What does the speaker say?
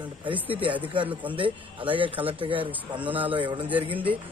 పరిస్థితి అధికారులకు ఉంది. అలాగే కలెక్టర్ గారి స్పందనలో ఇవ్వడం జరిగింది.